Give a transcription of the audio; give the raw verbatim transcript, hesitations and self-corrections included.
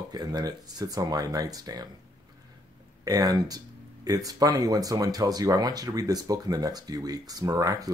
And then it sits on my nightstand. And it's funny when someone tells you, I want you to read this book in the next few weeks. Miraculously,